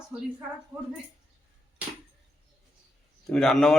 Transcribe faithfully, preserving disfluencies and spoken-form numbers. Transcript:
শরীর খারাপ করবে। তুমি রান্না।